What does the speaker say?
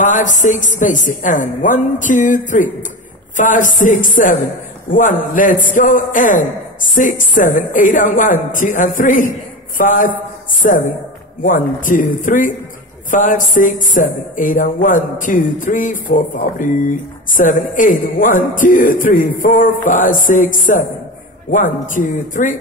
5, 6, basic, and 1, 2, 3, 5, 6, 7, 1, let's go, and 6, 7, 8, and 1, 2, and 3, 5, 7, 1, 2, 3, 5, 6, 7, 8, and 1, 2, 3, 4, 5, 7, 8, 1, 2, 3, 4, 5, 6, 7, 1, 2, 3.